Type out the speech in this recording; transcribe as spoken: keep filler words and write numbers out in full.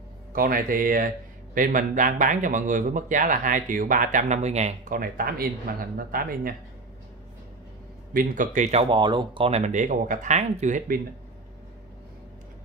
Con này thì bên mình đang bán cho mọi người với mức giá là hai triệu ba trăm năm mươi ngàn. Con này tám inch, màn hình nó tám inch nha. Pin cực kỳ trâu bò luôn. Con này mình để còn cả tháng chưa hết pin.